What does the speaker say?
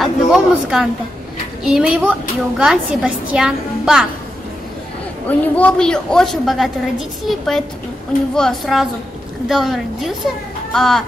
Одного музыканта. Имя его Иоганн Себастьян Бах. У него были очень богатые родители, поэтому у него сразу, когда он родился,